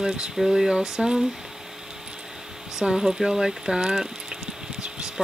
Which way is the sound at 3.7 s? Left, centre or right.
Right.